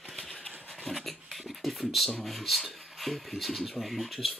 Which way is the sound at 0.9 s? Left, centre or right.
Centre.